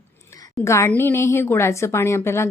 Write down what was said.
गाळणीने हे गुळाचं पाणी आपल्याला.